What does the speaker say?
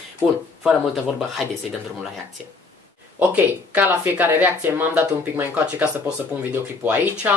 Bun, fără multă vorbă, haideți să-i dăm drumul la reacție. Ok, ca la fiecare reacție m-am dat un pic mai încoace ca să pot să pun videoclipul aici.